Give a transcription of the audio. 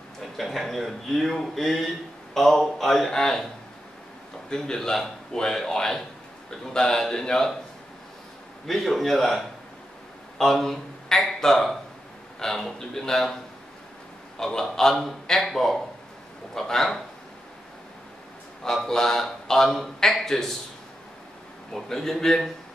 Chẳng hạn như U E O A I, đọc tiếng Việt là uể oải, để chúng ta dễ nhớ. Ví dụ như là an actor, một diễn viên nam, hoặc là an apple, một quả táo, hoặc là an actress, một nữ diễn viên.